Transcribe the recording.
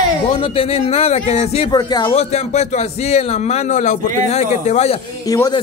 Vos no tenés nada que decir porque a vos te han puesto así en la mano la oportunidad de que te vayas. Y vos